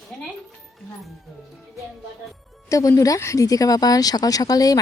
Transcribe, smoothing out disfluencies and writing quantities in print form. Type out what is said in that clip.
তো বন্ধুরা, ঋতিকা বাবা সকাল সকালে।